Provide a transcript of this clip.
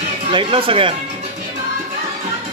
Light लाव सगळ्या.